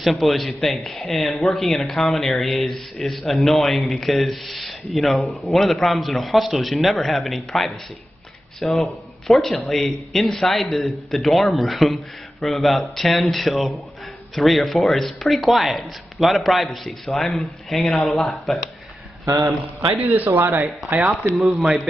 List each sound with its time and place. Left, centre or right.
0.0 s speech: centre
19.2 s a man's voice: right
20.0 s speech: right
21.4 s speech: centre